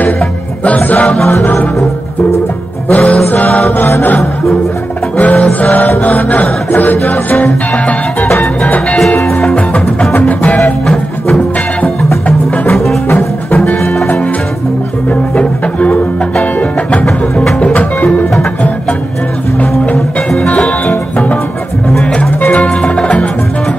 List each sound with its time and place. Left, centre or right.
0.7 s music: left
1.0 s music: centre
1.4 s music: left
2.9 s music: left
5.1 s music: left
10.1 s music: left
10.6 s music: centre
15.0 s music: left
17.0 s music: centre
17.7 s music: left
20.3 s music: centre